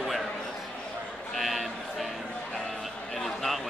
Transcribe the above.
Aware of this, and is not.